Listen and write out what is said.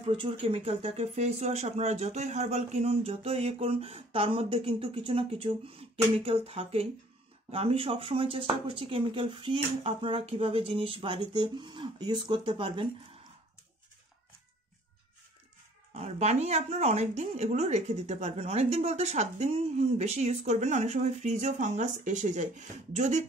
প্রচুর কেমিক্যাল থাকে। Face wash আপনারা যতই হার্বাল কিনুন, যতই ইয়ে করুন, তার মধ্যে কিন্তু কিছু না কিছু কেমিক্যাল থাকেই। আমি সব সময় চেষ্টা করছি কেমিক্যাল ফ্রি আপনারা কিভাবে জিনিস বাড়িতে ইউজ করতে পারবেন। আর বানিয়ে আপনারা অনেক দিন এগুলো রেখে দিতে পারবেন। অনেক দিন বলতে 7 দিন বেশি ইউজ করবেন না, অনেক সময় ফ্রিজেও ফাঙ্গাস এসে যায়। যদি